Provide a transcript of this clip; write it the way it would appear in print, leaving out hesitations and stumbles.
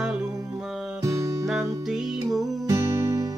Menantimu.